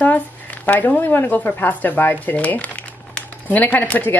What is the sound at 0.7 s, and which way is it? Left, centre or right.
A woman's voice, left.